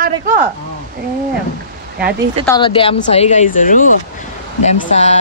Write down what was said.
मारेको? ए, यहाँदेखि चाहिँ तल ड्याम छ है गाइजहरू, ड्याम।